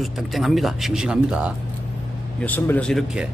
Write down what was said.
땡땡합니다. 싱싱합니다. 선별해서 이렇게.